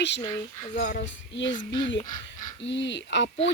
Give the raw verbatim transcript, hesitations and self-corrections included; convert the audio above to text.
Зараз є білі. І, а потім.